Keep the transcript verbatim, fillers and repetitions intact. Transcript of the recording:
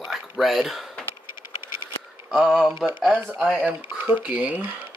Black, red. Um, but as I am cooking,